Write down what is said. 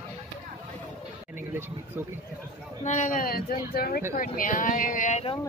In English, it's okay. No, no, no, no, don't record me. I don't.